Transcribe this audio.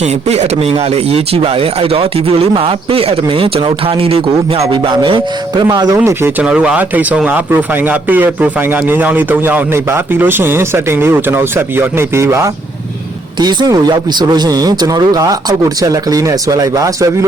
ရင် page admin ကလည်းအရေးကြီးပါတယ်အဲ့တော့ဒီ video လေးမှာ page admin ကျွန်တော်ထားနည်းလေးကိုမျှပေးပါမယ်ပထမဆုံးအနေဖြင့်ကျွန်တော်တို့ကထိပ်ဆုံးက profile က page ရဲ့ profile ကမျဉ်းကြောင်းလေး၃ကြောင်းနှိပ်ပါ။ပြီးလို့ရှိရင် setting လေးကိုကျွန်တော်ဆက်ပြီးတော့နှိပ်ပေးပါ။ဒီအဆင့်ကိုရောက်ပြီဆိုလို့ရှိရင်ကျွန်တော်တို့ကအောက်ကိုတစ်ချက်လက်ကလေးနဲ့ဆွဲလိုက်ပါ။ဆွဲပြီး